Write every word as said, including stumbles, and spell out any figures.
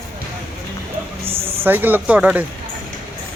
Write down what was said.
Cycle దొక్కుతావా daddy?